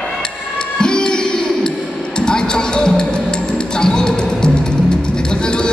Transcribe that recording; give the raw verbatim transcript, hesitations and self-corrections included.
Mm. Ay, Chango, Chango. Esto te lo